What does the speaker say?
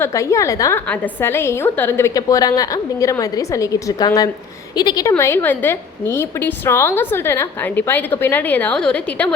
கையால தான் அந்த சிலையையும் திறந்து வைக்க போறாங்க அப்படிங்கிற மாதிரி சொல்லிக்கிட்டு இருக்காங்க. இதுக்கிட்ட மயில் வந்து நீ இப்படி ஸ்ட்ராங்காக சொல்றேன்னா கண்டிப்பாக இதுக்கு பின்னாடி ஏதாவது ஒரு திட்டம்.